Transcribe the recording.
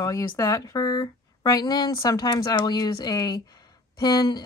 I'll use that for writing in. Sometimes I will use a pen.